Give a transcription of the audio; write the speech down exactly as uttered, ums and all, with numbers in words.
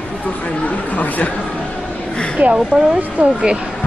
¿Qué hago? ¿Paro esto o qué?